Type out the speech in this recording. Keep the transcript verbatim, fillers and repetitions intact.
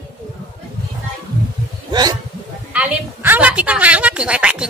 Alif.